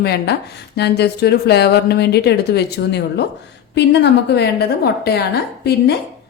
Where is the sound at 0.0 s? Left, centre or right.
Left.